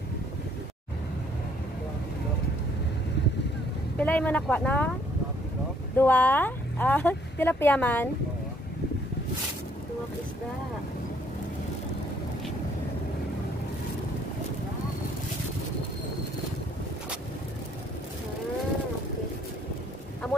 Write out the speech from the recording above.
Pila imo nakuha na? Duwa? Ah, tilapia man? Duwa ka isda. Okay. Amo.